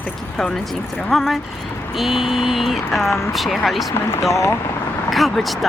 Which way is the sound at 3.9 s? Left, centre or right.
Left.